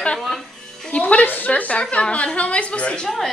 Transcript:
He put his shirt back on. How am I supposed to judge?